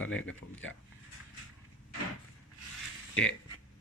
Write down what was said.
ตอนแรกเดี๋ยวผมจะ แกะ